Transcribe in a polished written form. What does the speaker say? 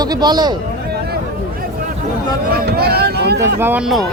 কি বলে? 50-52।